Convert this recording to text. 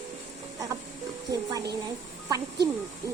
นะครับเกมฟันเองนะฟันกิน